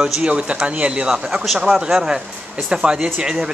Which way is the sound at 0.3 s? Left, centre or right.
Right.